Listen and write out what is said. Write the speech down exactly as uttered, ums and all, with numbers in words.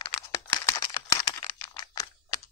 (no speech)